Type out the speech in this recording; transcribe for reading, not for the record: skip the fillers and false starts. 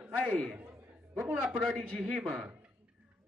Aí, vamos lá por ordem de rima.